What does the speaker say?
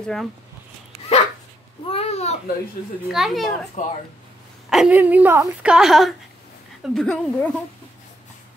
Room. No, you should have said you were in your mom's car. I'm in my mom's car. Broom, broom.